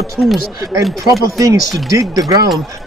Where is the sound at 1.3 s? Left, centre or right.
Right.